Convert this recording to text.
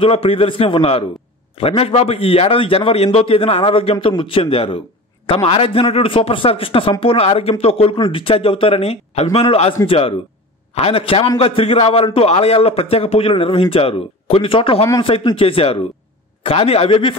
ప్రియదర్శిని ఉన్నారు. రమేష్ బాబు ఈ ఏడాది జనవరి 8వ తేదీన అనారోగ్యంతో మృతి చెందారు. తమ ఆరాధ్య నటుడు సూపర్ స్టార్ కృష్ణ సంపూర్ణ ఆరోగ్యంతో కోలుకుని డిశ్చార్జ్ అవుతారని అభిమానులు ఆశించారు. ఆయన క్షేమంగా తిరిగి రావాలంటూ ఆలయాల్లో ప్రత్యేక పూజలు నిర్వహించారు. కొన్ని చోట్ల హోమం సైతం చేశారు. కానీ అవేవీ